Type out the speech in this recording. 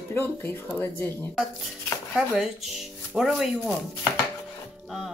Пленкой и в холодильник. Cabbage, whatever you want.